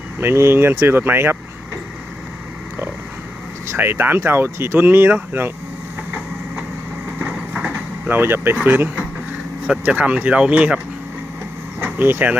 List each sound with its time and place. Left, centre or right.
0.2 s speech: right
3.7 s speech: right
7.3 s vehicle: centre
7.7 s speech: right
11.8 s speech: right